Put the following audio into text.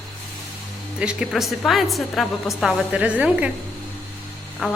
Трішки просипається, треба поставити резинки.